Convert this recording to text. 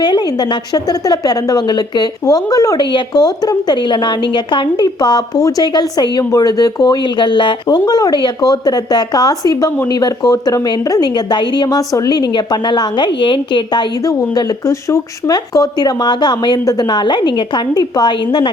இந்த நட்சத்திரத்துல பிறந்தவங்களுக்கு உங்களுடைய கோத்திரம் தெரியலனா நீங்க கண்டிப்பா பூஜைகள் செய்யும் பொழுது கோயில்கள்ல உங்களுடைய கோத்திரத்தை காசிப முனிவர் கோத்திரம் என்று நீங்க தைரியமா சொல்லி நீங்க பண்ணலாங்க. ஏன் கேட்டா இது உங்களுக்கு சூக்ஷ்ம கோத்திரமாக அமைந்ததுனால நீங்க கண்டிப்பா இந்த